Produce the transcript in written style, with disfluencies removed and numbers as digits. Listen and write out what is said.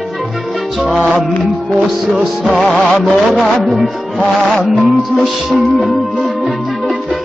참고서 사노라면 반드시.